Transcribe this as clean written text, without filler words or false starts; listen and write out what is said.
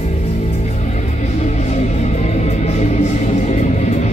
(no speech)